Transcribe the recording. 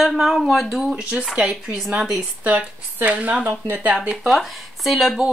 Seulement au mois d'août jusqu'à épuisement des stocks seulement, donc ne tardez pas. C'est le beau